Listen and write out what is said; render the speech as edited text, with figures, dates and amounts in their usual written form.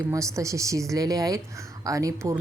मस्त असे शिजलेले आहेत आणि पूर्ण.